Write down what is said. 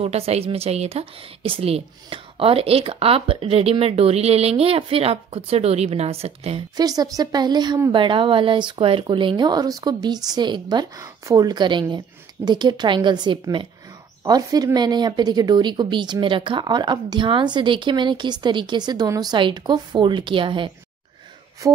छोटा साइज में चाहिए था इसलिए। और एक आप रेडीमेड डोरी ले लेंगे या फिर आप खुद से डोरी बना सकते हैं। फिर सबसे पहले हम बड़ा वाला स्क्वायर को लेंगे और उसको बीच से एक बार फोल्ड करेंगे, देखिए ट्रायंगल शेप में। और फिर मैंने यहाँ पे देखिए डोरी को बीच में रखा और अब ध्यान से देखिए मैंने किस तरीके से दोनों साइड को फोल्ड किया है।